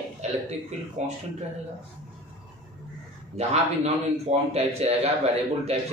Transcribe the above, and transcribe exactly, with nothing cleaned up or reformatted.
Electric field constant रहेगा। जहाँ भी non uniform type से रहेगा, वेरिएबल टाइप से।